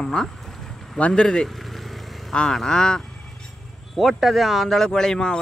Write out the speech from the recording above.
வந்துடுது. ஆனால் போட்டது அந்தளவுக்கு விளையுமா?